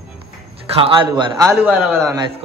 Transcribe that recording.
खा आलू वाला, आलू वाला बनाना इसको।